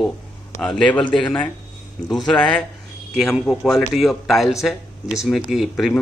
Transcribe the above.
Level देखना है। दूसरा है कि हमको quality of tiles है, जिसमें कि प्रीमियम।